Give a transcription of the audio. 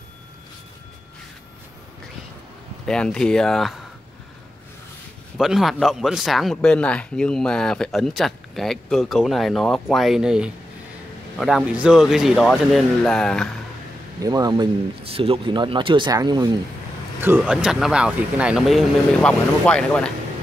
Đèn thì vẫn hoạt động, vẫn sáng một bên này, nhưng mà phải ấn chặt cái cơ cấu này nó quay này, nó đang bị dơ cái gì đó, cho nên là nếu mà mình sử dụng thì nó chưa sáng, nhưng mình thử ấn chặt nó vào thì cái này nó mới vòng, nó mới quay này các bạn này.